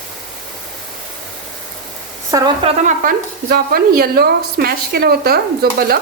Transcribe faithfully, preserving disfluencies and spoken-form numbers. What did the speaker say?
सर्वात प्रथम आपण जो आपण येलो स्मॅश केलं होतं जो बलक.